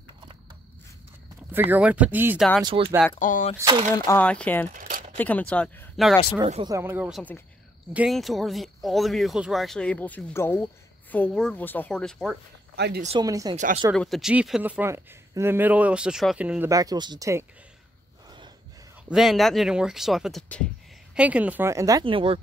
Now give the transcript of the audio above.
Figure a way to put these dinosaurs back on so then I can take them inside. Now, guys, very quickly, I want to go over something. Getting to where all the vehicles were actually able to go forward was the hardest part. I did so many things. I started with the Jeep in the front, in the middle it was the truck, and in the back it was the tank. Then that didn't work, so I put the tank in the front, and that didn't work.